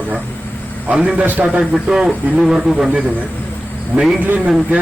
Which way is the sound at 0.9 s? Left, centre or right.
Centre.